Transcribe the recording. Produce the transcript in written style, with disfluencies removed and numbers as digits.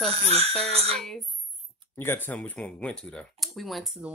Customer service. You got to tell them which one we went to, though. We went to the